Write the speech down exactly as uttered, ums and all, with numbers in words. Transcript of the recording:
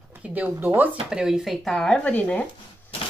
Que deu doze pra eu enfeitar a árvore, né?